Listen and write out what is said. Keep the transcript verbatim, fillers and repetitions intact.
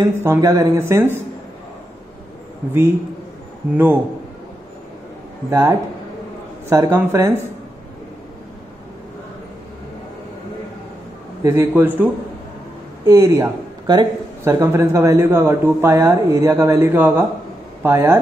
तो हम क्या करेंगे, since we know that circumference is equals to area, correct. Circumference का वैल्यू क्या होगा, to pi are, area का वैल्यू क्या होगा, पाई आर।